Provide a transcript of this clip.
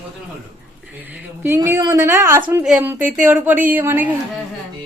পিকনিকের মধ্যে না আসুন পেতে ওর উপরেই মানে।